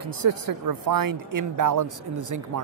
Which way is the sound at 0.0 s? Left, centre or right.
Right.